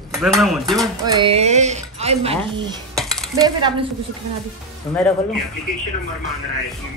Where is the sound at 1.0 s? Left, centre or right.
Centre.